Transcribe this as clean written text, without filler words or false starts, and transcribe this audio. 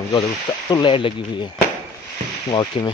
तो लाइट लगी हुई है वाकई में।